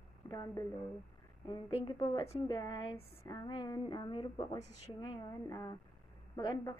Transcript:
down below. And thank you for watching, guys. Ngayon, meron po ako i-share ngayon. Mag-unbox.